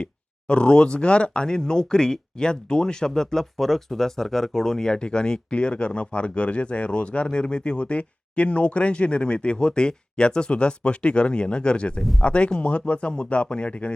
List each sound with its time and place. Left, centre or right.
0.0 s speech: left